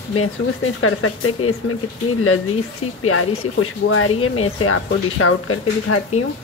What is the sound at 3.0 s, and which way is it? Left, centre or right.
Speech, left.